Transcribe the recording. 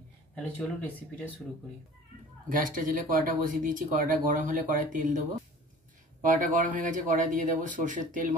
তাহলে চলুন রেসিপিটা শুরু করি। গ্যাসটা জেলে কড়াটা বসিয়ে দিয়েছি। কড়াটা গরম হলে কড়ায় তেল দেবো। কড়াটা গরম হয়ে গেছে, কড়াই দিয়ে দেবো সর্ষের তেল।